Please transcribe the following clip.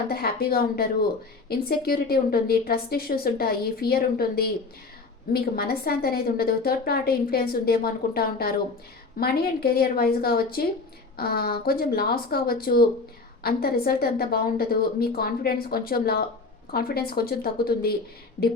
అంత హ్యాపీగా ఉండరు. ఇన్సెక్యూరిటీ ఉంటుంది, ట్రస్ట్ ఇష్యూస్ ఉంటాయి, ఫియర్ ఉంటుంది, మీకు మనశ్శాంతి అనేది ఉండదు. Third party influence ఉందేమో అనుకుంటా ఉంటారు. Money and career వైజ్గా వచ్చి కొంచెం లాస్ కావచ్చు, అంత రిజల్ట్ అంత బాగుండదు. మీ కాన్ఫిడెన్స్ కొంచెం తగ్గుతుంది.